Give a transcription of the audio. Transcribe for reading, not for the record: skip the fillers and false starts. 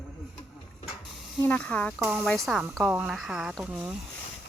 นี่นะคะกองไว้3กองนะคะ ตรงนี้